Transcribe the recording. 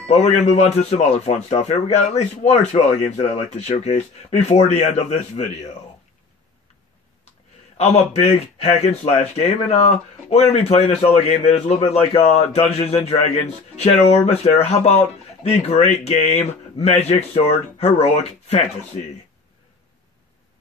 But we're going to move on to some other fun stuff here. We got at least one or two other games that I'd like to showcase before the end of this video. I'm a big hack and slash game, and we're going to be playing this other game that is a little bit like Dungeons & Dragons, Shadow over Mystara. How about the great game, Magic Sword Heroic Fantasy?